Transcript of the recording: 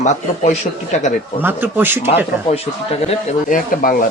মাত্র 65 টাকা রেট পড়বে। মাত্র 65 টাকা? মাত্র 65 টাকা রেট। এবং এই একটা বাংলা।